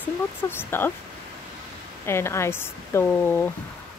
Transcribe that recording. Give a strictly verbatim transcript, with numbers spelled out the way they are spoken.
Lots of stuff. And I stole.